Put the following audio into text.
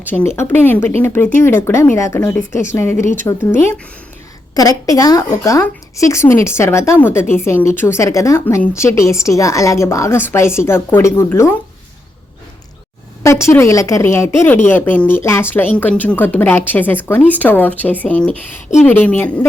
చేయండి. అప్పుడే నేను పెట్టిన ప్రతి వీడియో కూడా మీ దాకా నోటిఫికేషన్ అనేది రీచ్ అవుతుంది. కరెక్ట్గా ఒక 6 మినిట్స్ తర్వాత మూత తీసేయండి. చూసారు కదా, మంచి టేస్టీగా అలాగే బాగా స్పైసీగా కోడిగుడ్లు పచ్చి రొయ్యల కర్రీ అయితే రెడీ అయిపోయింది. లాస్ట్లో ఇంకొంచెం కొత్తిమీర యాడ్ చేసేసుకొని స్టవ్ ఆఫ్ చేసేయండి. ఈ వీడియో మీ అందరికీ